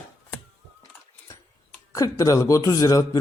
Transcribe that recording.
40 liralık, 30 liralık bir